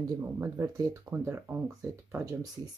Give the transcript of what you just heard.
Ndihmu me të vërtetë kundër ankthit, pagjumësisë.